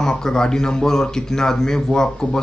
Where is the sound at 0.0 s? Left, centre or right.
Centre.